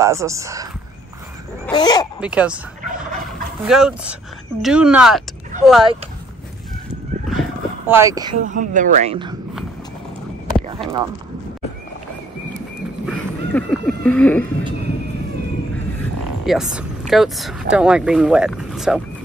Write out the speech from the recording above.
Because goats do not like the rain. Here, hang on. Yes, goats don't like being wet, so.